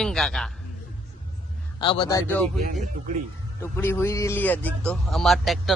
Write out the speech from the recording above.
કાકા, આ બધા જો ટુકડી. ટુકડી હુઈ રહેલી હતી તો અમાર ટ્રેક્ટર.